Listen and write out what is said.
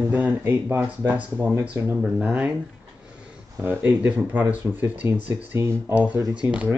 Gun 8-box basketball mixer number 9. 8 different products from 15-16. All 30 teams are